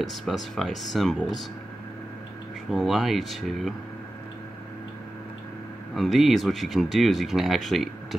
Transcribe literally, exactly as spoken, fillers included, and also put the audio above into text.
Specify symbols, which will allow you to, on these, what you can do is you can actually